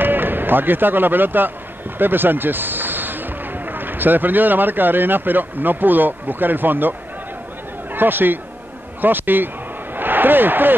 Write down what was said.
Aquí está con la pelota Pepe Sánchez. Se desprendió de la marca Arenas, pero no pudo buscar el fondo. Josi, Josi, 3, 3.